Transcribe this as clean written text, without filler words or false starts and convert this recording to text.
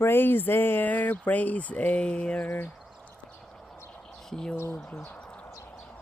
Fresh air, fresh air. Siyobo.